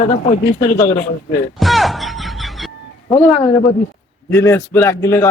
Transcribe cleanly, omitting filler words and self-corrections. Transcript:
35 টাকা করে বলছে। কত বাঙালি 35? দিনাজপুর একদিনে।